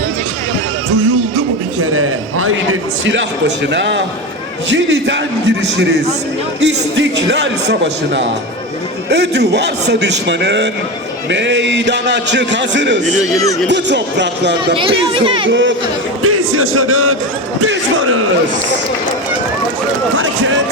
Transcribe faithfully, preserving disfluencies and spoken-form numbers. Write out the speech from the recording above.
Duyuldu mu bir kere haydi silah başına, yeniden girişiriz İstiklal Savaşı'na. Ödü varsa düşmanın meydana çık hazırız. Geliyor, geliyor, geliyor. Bu topraklarda biz doğduk, biz yaşadık, biz varız. Hareket.